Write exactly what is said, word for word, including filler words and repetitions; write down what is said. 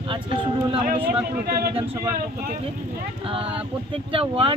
আজকে শুরু হলো আমাদের সোনারপুর উত্তর বিধানসভার পক্ষ থেকে আহ, প্রত্যেকটা ওয়ার্ড।